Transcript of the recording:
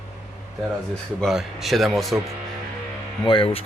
Teraz jest chyba 7 osób. Moje łóżko.